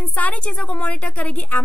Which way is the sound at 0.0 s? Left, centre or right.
Left.